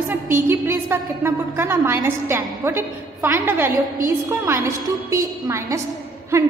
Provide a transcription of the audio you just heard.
इसमें p की place पर कितना पुट करना, -10। Got it. Find the value of p square minus 2p minus 100।